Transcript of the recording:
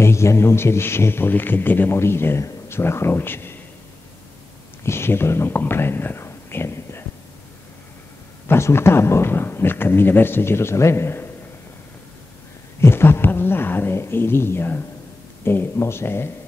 Egli annunzia ai discepoli che deve morire sulla croce. I discepoli non comprendono niente. Va sul Tabor nel cammino verso Gerusalemme e fa parlare Elia e Mosè.